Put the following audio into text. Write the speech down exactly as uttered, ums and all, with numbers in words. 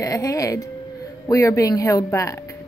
Ahead, we are being held back.